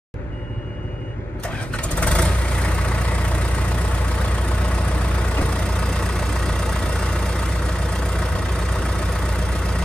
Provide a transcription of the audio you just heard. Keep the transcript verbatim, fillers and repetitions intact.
(no speech)